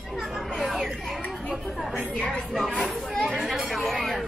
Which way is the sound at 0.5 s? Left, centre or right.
Centre.